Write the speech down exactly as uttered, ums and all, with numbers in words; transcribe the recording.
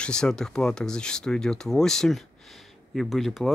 шестидесятых платах зачастую идет восемь, и были платы.